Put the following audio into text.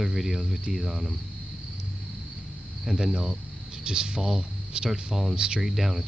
Videos with these on them, and then they'll just start falling straight down.